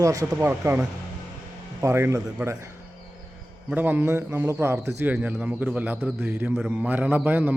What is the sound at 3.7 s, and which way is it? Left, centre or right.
A man's voice, right.